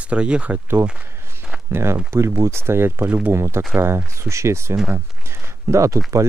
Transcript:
Быстро ехать, то пыль будет стоять по-любому такая существенная. Да, тут